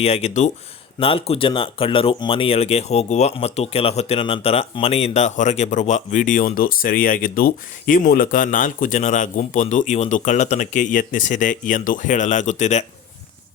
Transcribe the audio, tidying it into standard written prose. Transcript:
ಯಾಗಿದ್ದು, ನಾಲ್ಕು ಜನ ಕಳ್ಳರು ಮನೆಯೊಳಗೆ ಹೋಗುವ ಮತ್ತು ಕೆಲ ಹೊತ್ತಿನ ನಂತರ ಮನೆಯಿಂದ ಹೊರಗೆ ಬರುವ ವಿಡಿಯೋ ಒಂದು ಸೆರೆಯಾಗಿದ್ದು, ಈ ಮೂಲಕ ನಾಲ್ಕು ಜನರ ಗುಂಪೊಂದು ಈ ಒಂದು ಕಳ್ಳತನಕ್ಕೆ ಯತ್ನಿಸಿದೆ ಎಂದು ಹೇಳಲಾಗುತ್ತಿದೆ.